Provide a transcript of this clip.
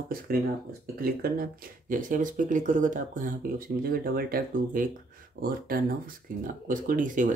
Screen, आपको इस पर क्लिक करना है। जैसे आप इस पर क्लिक करोगे तो आपको यहाँ पे ऑप्शन मिलेगा double tap to wake और turn off screen, आपको इसको डिसेबल।